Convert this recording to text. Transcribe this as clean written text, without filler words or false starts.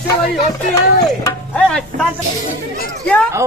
वही होती है। क्या?